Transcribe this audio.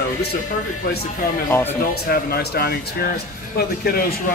This is a perfect place to come and adults have a nice dining experience. Let the kiddos run.